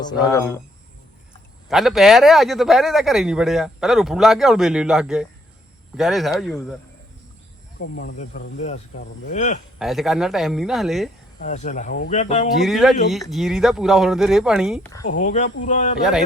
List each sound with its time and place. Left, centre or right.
0.2 s speech: centre
1.6 s a man's voice: centre
7.8 s speech: left
9.7 s a man's voice: centre
11.3 s speech: centre
12.6 s a man's voice: centre
15.1 s speech: left